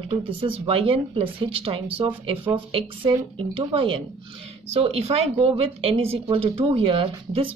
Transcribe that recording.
To this is yn plus h times of f of xn into yn. So if I go with n is equal to 2 here, this